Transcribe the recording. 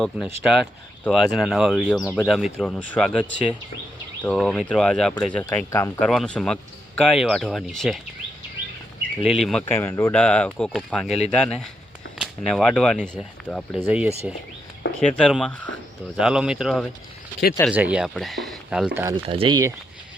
બ્લોગને start. તો આજના નવા વિડીયોમાં બધા મિત્રોનું સ્વાગત છે. તો મિત્રો, આજે આપણે જે કંઈક કામ કરવાનું છે, મકાઈ વાઢવાની છે. લીલી મકાઈમાં ડોડા કોક કોક ભાંગે લીધા ને એને વાઢવાની છે. તો આપણે જઈએ છીએ ખેતરમાં. તો ચાલો મિત્રો, હવે ખેતર જઈએ આપણે, હાલતા હાલતા જઈએ.